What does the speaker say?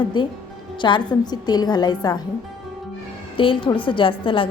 मध्ये 4 चमचे तेल घालायचं आहे. तेल थोडंसं जास्त लागलं.